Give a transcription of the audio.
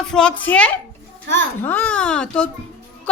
Frock છે? હા. હા, તો.